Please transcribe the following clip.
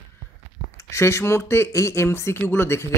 শেষ মুহূর্তে এই এমসিকিউগুলো দেখে।